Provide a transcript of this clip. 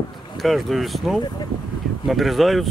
Каждую весну надрезают.